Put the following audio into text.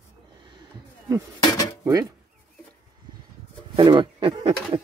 Weird. Anyway.